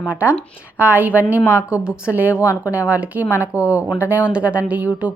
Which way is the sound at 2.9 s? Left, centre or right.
Centre.